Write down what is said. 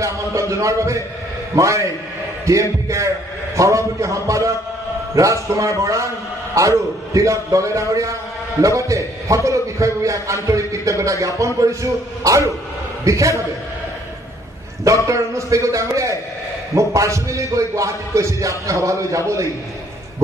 আমন্ত্ৰণ জনোৱাৰ বাবে মই TMPKৰ সভাপতি সম্পাদক ৰাজকুমাৰ বৰাং আৰু তিলক দলে ডাঙৰীয়া, লগতে সকলো বিষয়ববীয়াক আন্তৰিক কৃতজ্ঞতা জ্ঞাপন কৰিছো। আৰু বিশেষভাৱে ডক্টৰ অনুজ পেগু ডাঙৰীয়াই মোক পাৰ্চনেলি গৈ গুৱাহাটীত কৈছে যে আপুনি সভালৈ যাব লাগিব।